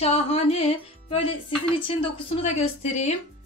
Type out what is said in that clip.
Şahane. Böyle sizin için dokusunu da göstereyim.